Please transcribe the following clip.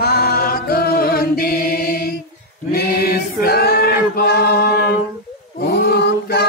मागून दी निसर्पण.